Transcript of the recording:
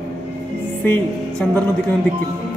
C. ചന്ദ്രൻ ഉദിക്കുന്ന ദിക്കിൽ.